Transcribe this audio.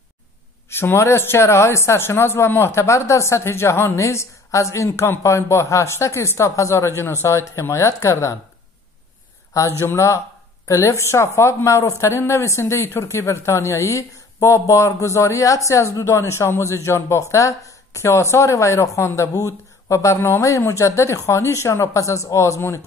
شماری از چهره های سرشناس و معتبر در سطح جهان نیز از این کمپاین با هشتگ Stop Hazara Genocide حمایت کردند. از جمله الیف شافاق، معروفترین نویسنده ترکی بریتانیایی، با بارگذاری عکسی از دو دانش آموز جان باخته که آثار وی را خوانده بود و برنامه مجدد خوانششان را پس از آزمون.